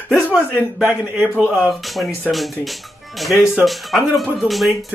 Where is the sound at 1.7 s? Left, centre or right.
Centre.